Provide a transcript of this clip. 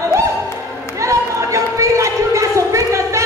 Get up on your feet like you got some big.